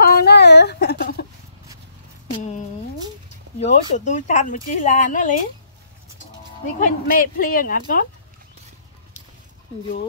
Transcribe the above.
ផងណាយោចូលទូឆាត់មកជិះឡានណាលីនេះឃើញមេឃភ្លៀងអត់កូនយោ។